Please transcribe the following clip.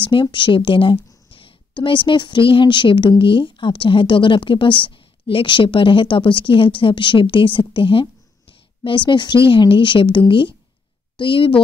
इसमें शेप देना है। तो मैं इसमें free hand shape दूंगी। आप चाहें तो अगर आपके पास लेग शेपर है तो आप उसकी हेल्प से आप शेप दे सकते हैं। मैं इसमें फ्री हैंड ही शेप दूंगी। तो ये भी बहुत।